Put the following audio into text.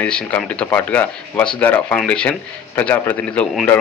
కమిటీతో పాటుగా వసుధార ఫౌండేషన్ ప్రజాప్రతినిధులు.